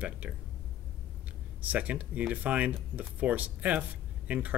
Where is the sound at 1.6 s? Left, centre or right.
Right.